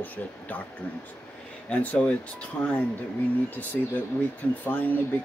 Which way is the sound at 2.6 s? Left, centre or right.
Left.